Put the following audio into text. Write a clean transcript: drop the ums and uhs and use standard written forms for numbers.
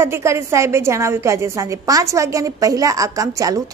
અધિકારી સાહેબે જણાવ્યું કે આજે સાંજે 5 વાગ્યાની પહેલા આ કામ ચાલુ.